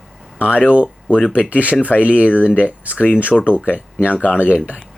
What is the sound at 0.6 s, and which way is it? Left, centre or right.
Speech, right.